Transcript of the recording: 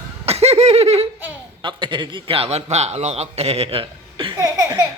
อัพแอร์ขี้กาบ้านป่าลองอัพแอร์